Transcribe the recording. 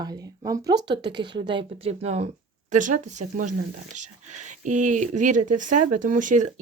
Вам просто таких людей потрібно держатися як можна далі. І вірити в себе, тому що.